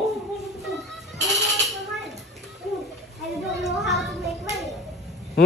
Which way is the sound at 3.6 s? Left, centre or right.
Centre.